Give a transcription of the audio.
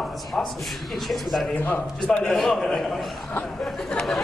That's awesome. You get chicks with that name, huh? Just by the name alone. Like,